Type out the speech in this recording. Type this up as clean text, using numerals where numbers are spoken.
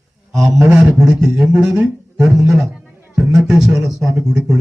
ఆ అమ్మవారి గుడికి, ఏం గుడి అది? పేరు ముందర చెన్నకేశవుల స్వామి గుడికి.